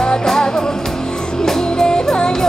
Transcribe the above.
を見れば。